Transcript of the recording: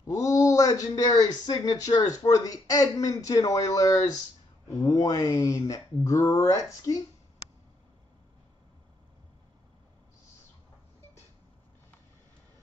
Legendary signatures for the Edmonton Oilers, Wayne Gretzky.